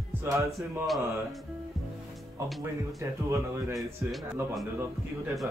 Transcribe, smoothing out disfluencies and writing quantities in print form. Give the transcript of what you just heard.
सो आज चाहिँ म अपु बहिनीको ट्याटु गर्न गइरहेको छु हैन। ल भनिदेऊ त के को ट्याटु?